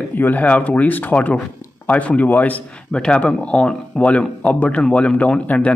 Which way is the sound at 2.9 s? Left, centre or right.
Centre.